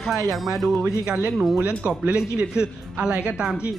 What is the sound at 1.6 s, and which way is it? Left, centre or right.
Speech, right.